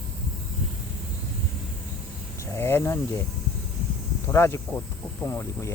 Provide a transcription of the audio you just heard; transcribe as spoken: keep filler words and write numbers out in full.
쟤는 이제 도라지꽃 꽃봉오리고.